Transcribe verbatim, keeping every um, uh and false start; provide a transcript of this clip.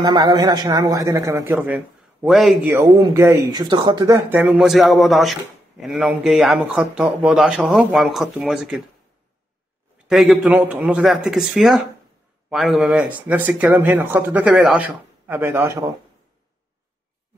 هعمل علامة هنا عشان اعمل واحد هنا كمان curve هنا، واجي أقوم جاي شفت الخط ده تعمل موازي على بعد عشرة، يعني أنا أقوم جاي عامل خط بعد عشرة اهو، واعمل خط موازي كده. بالتالي جبت نقطة، النقطة دي ارتكز فيها واعمل مماس. نفس الكلام هنا، الخط ده تبعد عشرة، ابعد عشرة.